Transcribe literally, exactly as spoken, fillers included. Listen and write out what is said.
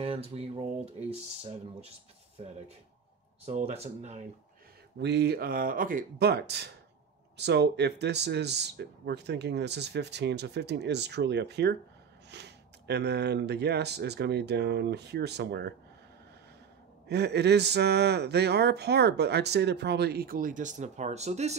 And we rolled a seven, which is pathetic. So that's a nine. We, uh, okay, but, so if this is, we're thinking this is fifteen, so fifteen is truly up here. And then the yes is gonna be down here somewhere. Yeah, it is, uh, they are apart, but I'd say they're probably equally distant apart. So this